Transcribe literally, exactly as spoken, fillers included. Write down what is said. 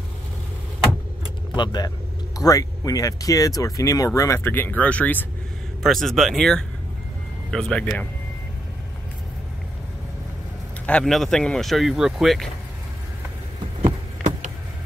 Love that. Great when you have kids or if you need more room after getting groceries. Press this button here, goes back down. I have another thing I'm gonna show you real quick.